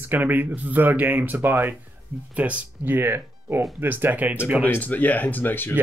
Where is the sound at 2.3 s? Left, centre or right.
Right.